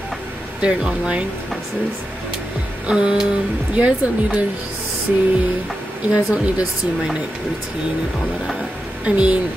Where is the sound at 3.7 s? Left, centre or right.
Right.